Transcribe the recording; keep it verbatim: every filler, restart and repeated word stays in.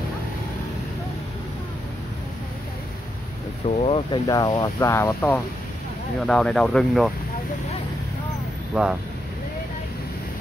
Số cành đào già và to, nhưng mà đào này đào rừng rồi. Vâng.